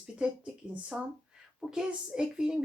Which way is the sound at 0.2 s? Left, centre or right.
Centre.